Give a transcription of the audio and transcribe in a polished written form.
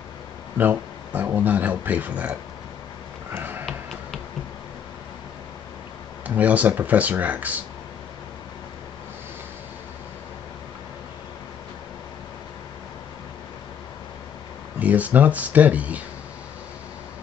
No, that will not help pay for that. And we also have Professor X. He is not steady.